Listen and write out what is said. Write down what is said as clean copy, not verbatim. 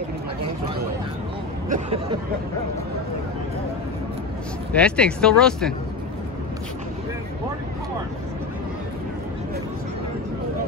That thing's still roasting.